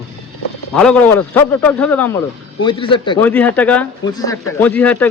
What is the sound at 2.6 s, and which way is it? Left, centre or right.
Speech, centre.